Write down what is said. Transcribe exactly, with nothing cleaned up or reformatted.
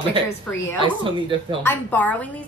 Pictures for you. I still need to film. I'm borrowing these.